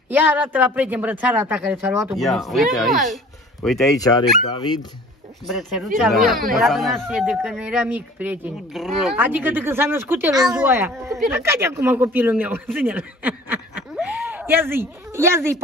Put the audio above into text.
Ia arată la prieten brățara ta care ți-a luat-o Ia, uite aici. Uite aici are David. Brățăruța lui a cumpărat în Asia de când era mic, prieteni. Adică de când s-a născut el în ziua aia. Cade acum copilul meu, ține-l. Ia zi, ia zi.